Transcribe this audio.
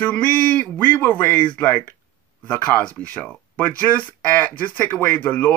To me, we were raised like the Cosby Show, but just take away the